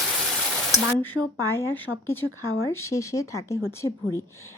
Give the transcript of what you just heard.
মাংস, পায়া সব কিছু খাওয়ার শেষে থাকে হচ্ছে ভুঁড়ি।